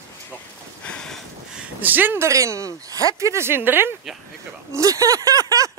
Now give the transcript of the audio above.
Zin erin. Heb je de zin erin? Ja, ik wel.